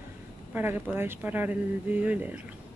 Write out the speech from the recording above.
para que podáis parar el vídeo y leerlo.